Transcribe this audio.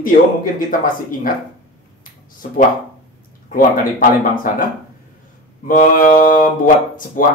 Tio mungkin kita masih ingat sebuah keluarga di Palembang sana membuat sebuah